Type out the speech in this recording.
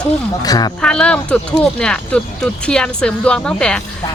ทุ่ม ครับ ถ้าเริ่มจุดธูปเนี่ยจุดเทียนเสริมดวงตั้งแต่